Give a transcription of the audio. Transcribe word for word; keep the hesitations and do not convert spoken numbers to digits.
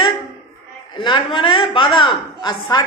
Nut মানে বাদাম, আর shirt.